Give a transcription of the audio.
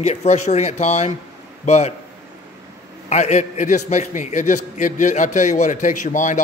Get frustrating at time, but it just makes me, I tell you what, it takes your mind